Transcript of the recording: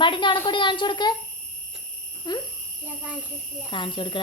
അമ്പാടിന്റെ ഓണക്കോടി കാണിച്ചു കൊടുക്ക്. കാണിച്ചു കൊടുക്ക.